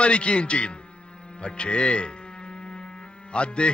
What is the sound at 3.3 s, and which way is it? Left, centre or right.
Speech, left.